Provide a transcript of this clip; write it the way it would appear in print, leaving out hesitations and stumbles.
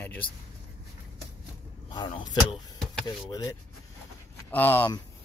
I just, I don't know, fiddle with it.